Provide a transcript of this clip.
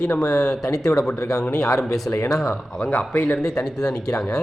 நம்ம தனித்து விடப்பட்டிருக்காங்கன்னு யாரும் பேசலை. ஏன்னா அவங்க அப்பையிலேருந்தே தனித்து தான் நிற்கிறாங்க.